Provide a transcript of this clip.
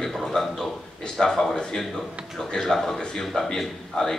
Que por lo tanto está favoreciendo lo que es la protección también a la